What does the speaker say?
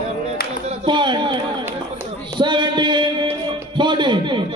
Point 17-14.